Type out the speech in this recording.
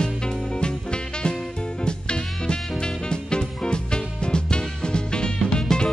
(no speech)